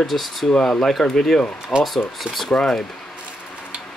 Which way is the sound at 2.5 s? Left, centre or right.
Centre.